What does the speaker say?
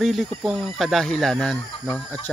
Sarili ko pong kadahilanan, no? At